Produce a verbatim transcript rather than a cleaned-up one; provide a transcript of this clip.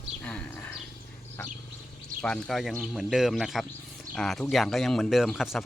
อ่า ครับ ฟันก็ยังเหมือนเดิมนะครับอ่าทุกอย่างก็ยังเหมือนเดิมครับส